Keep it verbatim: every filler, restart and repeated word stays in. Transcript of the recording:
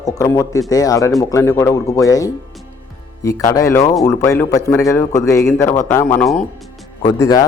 Cooker మూత తీస్తే already ముక్కలన్నీ కూడా ఉడికిపోయాయి. ఈ కడాయిలో ఉల్లిపాయలు, పచ్చిమిరకాయలు కొద్దిగా వేగిన తర్వాత మనం కొద్దిగా.